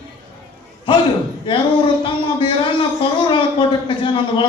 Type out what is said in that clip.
ಹೌದು. ಯಾರೂರು ತಮ್ಮ ಬೀರಣ್ಣ ಪರೂರ ಕೊಟ್ಟ ಕಚನಂದ.